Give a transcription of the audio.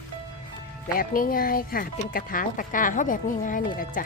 แบบง่ายๆค่ะ เป็นกระถางตะกร้าเขาแบบง่ายๆนี่แหละจ้ะ